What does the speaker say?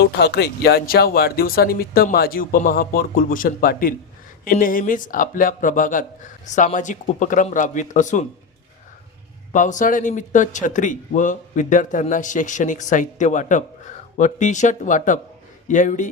ठाकरे यांच्या वाढदिवसानिमित्त माजी उपमहापौर कुलभूषण पाटील हे नेहमीच आपल्या प्रभागात सामाजिक उपक्रम राबवित असून पावसाळ्यानिमित्त छत्री व विद्यार्थ्यांना शैक्षणिक साहित्य वाटप व टी शर्ट वाटप यावेळी.